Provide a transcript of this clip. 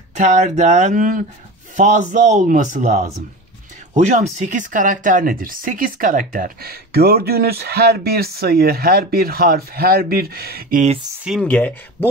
Karakterden fazla olması lazım. Hocam 8 karakter nedir? 8 karakter. Gördüğünüz her bir sayı, her bir harf, her bir simge bu.